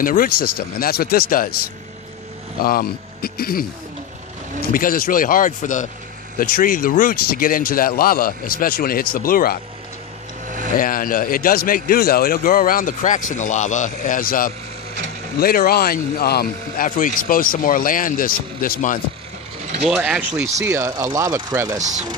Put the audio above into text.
In the root system, and that's what this does. Because it's really hard for the tree, the roots, to get into that lava, especially when it hits the Blurock. And it does make do, though. It'll grow around the cracks in the lava. As later on, after we expose some more land this month, we'll actually see a lava crevice.